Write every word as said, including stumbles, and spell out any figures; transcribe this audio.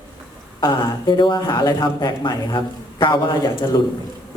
อ่าเรียกได้ว่าหาอะไรทำแปลกใหม่ครับ ครับ เพราะว่าอยากจะหลุด